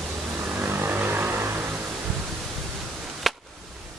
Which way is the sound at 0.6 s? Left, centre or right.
Right.